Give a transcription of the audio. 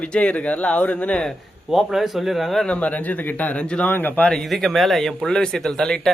விஜய் இருக்கார்ல, அவர் வந்து ஓப்பனாகவே சொல்லிடுறாங்க நம்ம ரஞ்சித்து கிட்ட, ரஞ்சிதம் இங்க பாரு, இதுக்கு மேல என் புள்ள விஷயத்தில் தலையிட்ட.